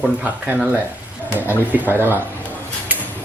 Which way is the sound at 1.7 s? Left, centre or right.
Right.